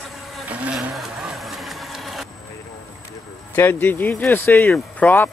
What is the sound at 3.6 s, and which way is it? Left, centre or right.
Speech, left.